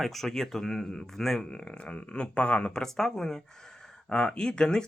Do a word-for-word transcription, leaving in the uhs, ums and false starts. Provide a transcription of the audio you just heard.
Якщо є, то не, ну, погано представлені. І для них.